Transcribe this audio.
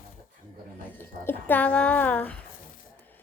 이따가.